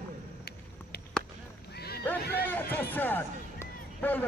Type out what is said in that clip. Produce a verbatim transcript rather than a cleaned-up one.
उतना ही अच्छा शॉट।